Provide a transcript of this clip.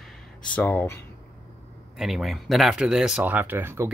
So anyway, then after this, I'll have to go